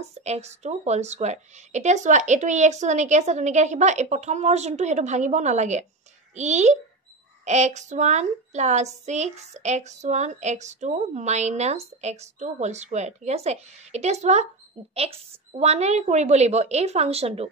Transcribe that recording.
X two whole square. এতিয়া চোৱা, এইটো ই এক্সটো যেনেকৈ আছে তেনেকৈ ৰাখিবা। এই প্ৰথমৰ যোনটো, সেইটো ভাঙিব নালাগে। E x one plus six x one x two minus x two whole square, ঠিক আছে? এতিয়া চোৱা, এক্স ওৱানেৰে কৰিব লাগিব এই ফাংচনটো।